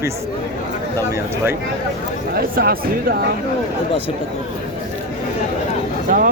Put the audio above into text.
Piece দামে আছে ভাই? চাষি দাম। বাছুরটা।